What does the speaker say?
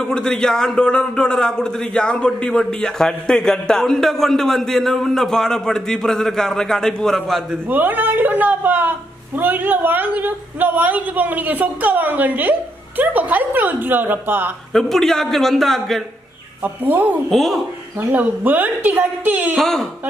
கொடுத்திருக்கான், dollar டொலரா கொடுத்திருக்கான், பொட்டி பொட்டியா கட்டு கட்டா கொண்டு வந்து என்ன முன்ன பாடப்படுத்தி பிரசரக்காரனுக்கு அடைப்பு வர பார்த்தது. வேணான்னு சொன்னாப்பா. ப்ரோ இல்ல வாங்கிட்டு நான் வாங்கிட்டு போங்க, நீங்க சொக்க வாங்கண்டு திரும்ப கைக்குள்ள வச்சுட்டாரப்பா. எப்படி ஆக்கள் வந்த ஆக்கள்? அப்போ ஓ நல்ல வேட்டி கட்டி.